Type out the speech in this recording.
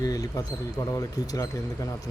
వెళ్ళిపోతారు, ఈ గొడవలు కీచులాట ఎందుకని అతను.